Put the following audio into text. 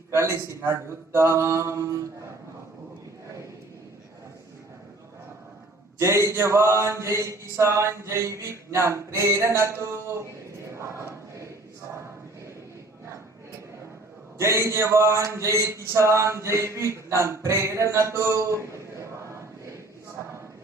కలిసి నడుద్దాం. జై జవాన్ జై కిసాన్ జై విజ్ఞాన్ ప్రేరణతో. జై జవాన్ జై కిసాన్ జై విజ్ఞాన్ ప్రేరణతో.